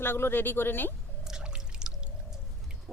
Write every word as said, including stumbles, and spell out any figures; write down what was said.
মশলাগুলো রেডি করে নেই।